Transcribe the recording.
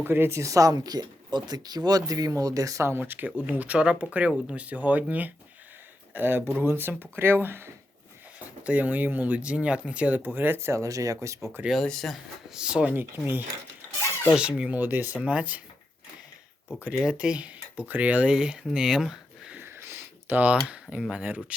Покриті самки. Отакі от дві молодих самочки. Одну вчора покрив, одну сьогодні. Бургунцем покрив. То є мої молоді, ніяк не хотіли покритися, але вже якось покрилися. Сонік мій, теж мій молодий самець. Покритий, покрили ним. Та і в мене ручки.